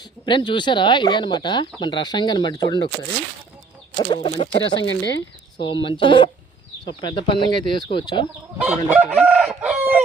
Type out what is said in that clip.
Friends చూసారా, ఇదే అనమాట మన రసంగా అనమాట. చూడండి ఒకసారి. సో మంచి రసంగా అండి. సో మంచి, సో పెద్ద పందెంగా అయితే వేసుకోవచ్చు. చూడండి ఒకసారి.